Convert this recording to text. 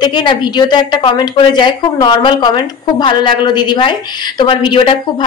প্রত্যেকেই না ভিডিওতে একটা কমেন্ট করে যায়, খুব নর্মাল কমেন্ট, খুব ভালো লাগলো দিদি ভাই তোমার ভিডিওটা খুব।